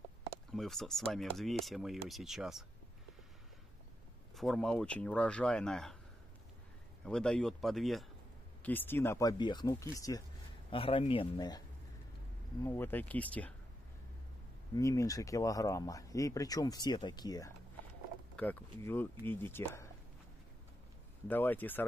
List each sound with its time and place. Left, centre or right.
0.5 s speech: centre
4.4 s speech: centre
7.1 s speech: centre
12.6 s speech: centre
14.8 s speech: centre
21.3 s speech: centre